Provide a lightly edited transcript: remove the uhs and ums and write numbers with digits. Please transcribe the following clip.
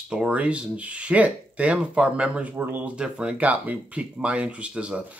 Stories and shit. Damn if our memories were a little different. It got me, piqued my interest as a